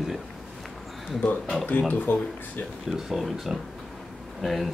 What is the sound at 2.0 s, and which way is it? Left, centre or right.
Speech, left.